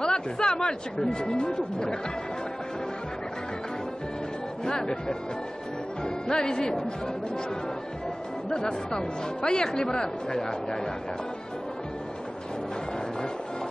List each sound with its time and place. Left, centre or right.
0.0 s speech: centre
4.6 s speech: centre
8.5 s speech: centre